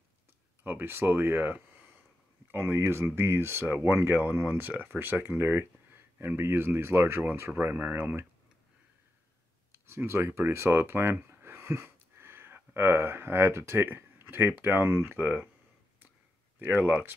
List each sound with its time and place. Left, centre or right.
0.7 s speech: right
2.5 s speech: right
9.7 s speech: right
16.5 s speech: right